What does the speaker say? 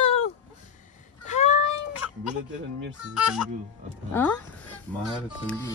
Hi! Mbyllë derën mirë se s'e mbyll. Ë? Ma herët se mbyll.